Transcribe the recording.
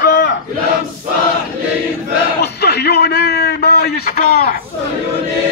كلام الصح اللي ينفع، والصهيوني ما يشفع. الصهيوني.